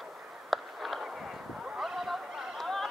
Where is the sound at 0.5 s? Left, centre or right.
Centre.